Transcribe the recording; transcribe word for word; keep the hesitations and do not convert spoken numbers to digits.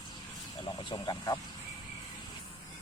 เดี๋ยวลองไปชมกันครับ